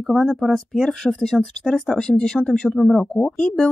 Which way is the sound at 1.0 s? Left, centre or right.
Centre.